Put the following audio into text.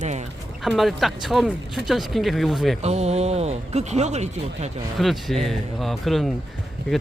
한 마리 딱 처음 출전시킨 게 그게 우승했고. 그 기억을 잊지 못하죠. 그렇지. 그런. 이게.